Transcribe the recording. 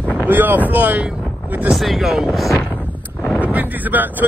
We are flying with the seagulls. The wind is about